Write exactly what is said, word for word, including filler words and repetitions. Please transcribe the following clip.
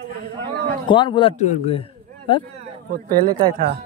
कौन बोला टूर गए? बहुत पहले का ही था।